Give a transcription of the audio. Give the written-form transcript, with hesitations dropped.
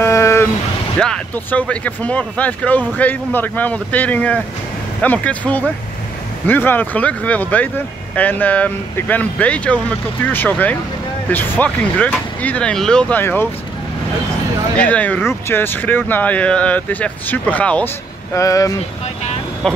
Ja, tot zover. Ik heb vanmorgen 5 keer overgegeven omdat ik me helemaal de tering helemaal kut voelde. Nu gaat het gelukkig weer wat beter. En ik ben een beetje over mijn cultuurshock heen. Het is fucking druk. Iedereen lult aan je hoofd. Iedereen roept je, schreeuwt naar je. Het is echt super chaos. Maar